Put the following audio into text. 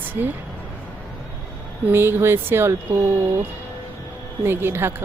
মেঘ হয়েছে অল্প, মেঘে ঢাকা।